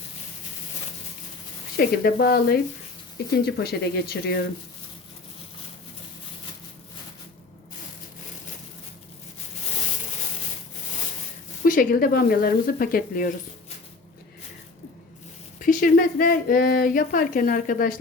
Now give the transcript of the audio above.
Bu şekilde bağlayıp ikinci poşete geçiriyorum. Bu şekilde bamyalarımızı paketliyoruz. Pişirme de yaparken arkadaşlar.